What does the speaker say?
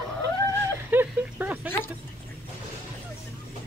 Run.